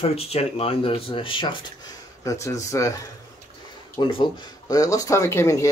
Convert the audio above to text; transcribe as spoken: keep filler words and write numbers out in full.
Photogenic mine, there's a shaft that is uh, wonderful. Uh, last time I came in here,